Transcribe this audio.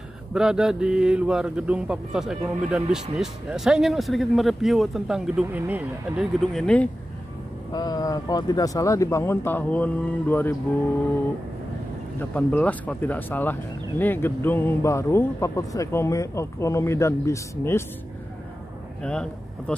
Berada di luar gedung Fakultas Ekonomi dan Bisnis. Ya, saya ingin sedikit mereview tentang gedung ini. Ya. Jadi gedung ini kalau tidak salah dibangun tahun 2018 kalau tidak salah ya. Ini gedung baru Fakultas Ekonomi dan Bisnis ya, atau